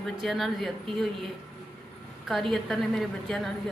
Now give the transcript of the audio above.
بچیاں نال زیادتی ہوئی اے۔ قاری اطہر نے میرے بچیاں نال۔